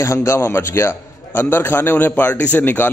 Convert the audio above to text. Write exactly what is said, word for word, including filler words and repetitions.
हंगामा मच गया। अंदर खाने उन्हें पार्टी से निकाल।